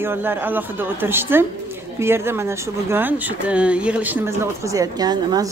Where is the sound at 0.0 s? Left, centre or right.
Centre.